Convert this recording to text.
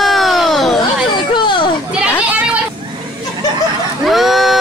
That's really cool. Did I get everyone? Whoa!